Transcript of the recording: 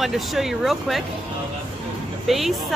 I wanted to show you real quick.